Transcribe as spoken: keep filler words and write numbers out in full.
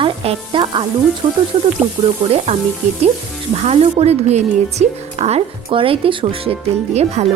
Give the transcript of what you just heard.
আর একটা আলু ছোট ছোট টুকরো করে আমি কেটে ভালো করে ধুয়ে নিয়েছি। আর কড়াইতে সর্ষের তেল দিয়ে ভালো।